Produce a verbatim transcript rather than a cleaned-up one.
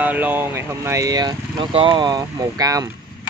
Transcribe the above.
Lô ngày hôm nay nó có màu cam.